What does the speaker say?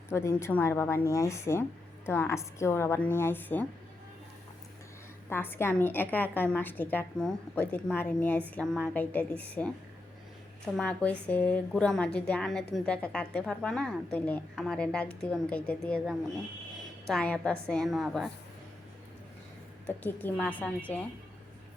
তো দিন সুমার বাবা নিয়ে আইছে, তো আজকেও আবার নিয়ে আইছে। তা আজকে আমি একা একা মাছটি কাটমু। ওই দিন মারে নিয়ে আইছিলাম, মা কাইটা দিচ্ছে। তো মা কইছে গুড়া মাছ যদি আনে তুমি তো একা কাটতে পারবা না, তাইলে আমারে ডাক দিও, আমি কাইটা দিয়ে যাবো। তো আয়াত আছে এনো আবার। তো কি কি মাছ আনছে।